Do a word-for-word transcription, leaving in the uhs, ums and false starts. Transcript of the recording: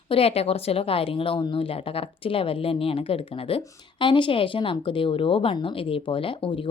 ഒരു ഏറ്റക്കുറച്ചിലോ കാര്യങ്ങളോ ഒന്നുമില്ല കേട്ടോ. കറക്റ്റ് ലെവലിൽ തന്നെയാണ് കിടക്കുന്നത്. അതിന് ശേഷം നമുക്കിതേ ഓരോ ബണ്ണും ഇതേപോലെ ഊരി.